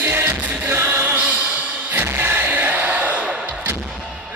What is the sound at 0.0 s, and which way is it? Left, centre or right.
Music, right.